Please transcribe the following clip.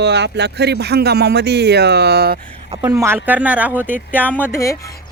आपला खरीप हंगामामध्ये आपण माल करणार आहोत, त्यामध्ये.